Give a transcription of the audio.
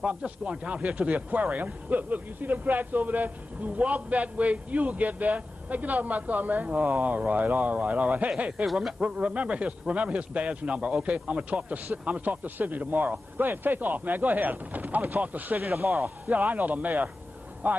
I'm just going down here to the aquarium. Look, you see them tracks over there? You walk that way, you'll get there. Now get off my car, man. All right, all right, all right. Hey, remember his badge number, okay? I'm gonna talk to Sidney tomorrow. Go ahead, take off, man. Go ahead. I'm gonna talk to Sidney tomorrow. Yeah, I know the mayor. All right.